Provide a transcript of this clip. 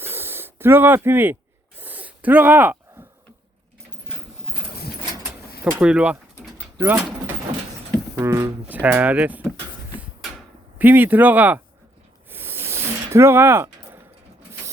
들어가, 비미. 들어가. 덕구 일로 와. 일로 와. 잘했어. 비미 들어가. 들어가.